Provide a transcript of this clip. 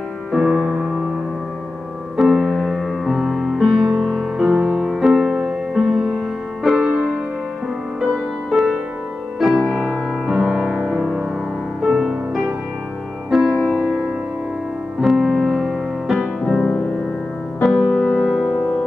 (no speech)